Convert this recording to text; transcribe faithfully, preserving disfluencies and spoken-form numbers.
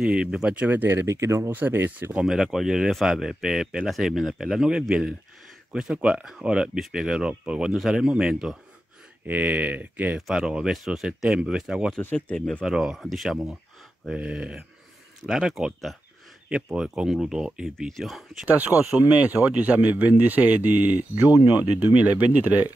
Vi faccio vedere, per chi non lo sapesse, come raccogliere le fave per, per la semina per l'anno che viene. Questo qua ora vi spiegherò poi quando sarà il momento, eh, che farò verso settembre, verso agosto settembre farò, diciamo, eh, la raccolta e poi concludo il video. Ci è trascorso un mese, oggi siamo il ventisei di giugno del duemilaventitré.